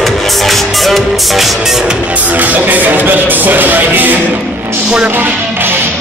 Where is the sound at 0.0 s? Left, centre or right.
Centre.